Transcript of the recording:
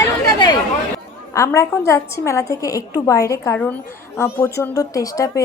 আমরা এখন যাচ্ছি মেলা থেকে একটু বাইরে, কারণ প্রচণ্ড তেষ্টা।